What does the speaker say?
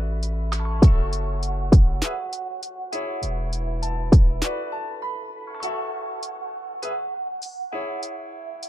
(no speech)